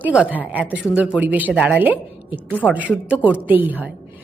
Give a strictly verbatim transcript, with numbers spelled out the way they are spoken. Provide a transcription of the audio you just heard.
কথা, এত সুন্দর পরিবেশে দাঁড়ালে একটু ফটোশ্যুট তো করতেই হয়।